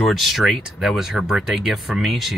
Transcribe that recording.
George Strait. That was her birthday gift from me. She